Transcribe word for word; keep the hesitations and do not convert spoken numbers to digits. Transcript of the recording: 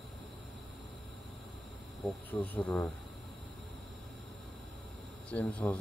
옥수수를 찜.